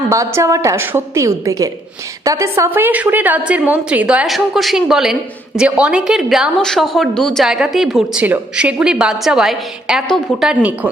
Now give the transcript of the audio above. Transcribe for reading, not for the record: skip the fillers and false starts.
বাদ যাওয়াটা সত্যি উদ্বেগের। তাতে সাফাইয়ের সুরে রাজ্যের মন্ত্রী দয়াশঙ্কর সিং বলেন যে অনেকের গ্রাম ও শহর দু জায়গাতেই ভোট ছিল, সেগুলি বাদ যাওয়ায় এত ভোটার নিখোঁজ।